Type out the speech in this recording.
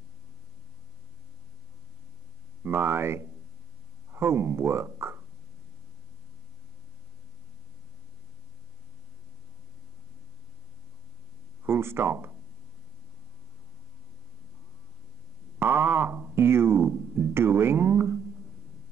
My homework. Full stop. Are you doing?